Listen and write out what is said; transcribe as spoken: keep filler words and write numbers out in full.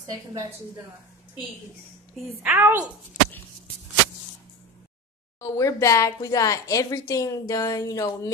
Second batch is done. Peace. Peace out. We're back. We got everything done, you know.